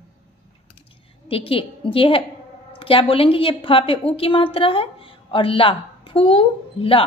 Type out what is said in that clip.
देखिए ये है, क्या बोलेंगे, ये फ पे ऊ की मात्रा है और ला, फूला।